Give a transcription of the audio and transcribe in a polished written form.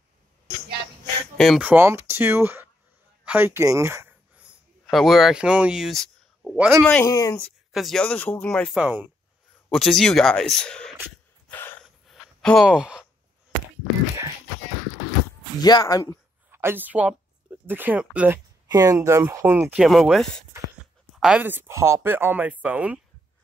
Impromptu hiking, where I can only use one of my hands because the other's holding my phone, which is you guys. Oh. Yeah, I just swapped the hand I'm holding the camera with. I have this poppet on my phone.